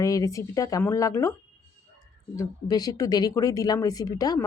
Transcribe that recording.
এই রেসিপিটা কেমন লাগলো? বেশি একটু দেরি করেই দিলাম রেসিপিটা।